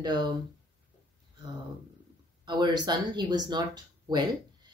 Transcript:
Our son, he was not well.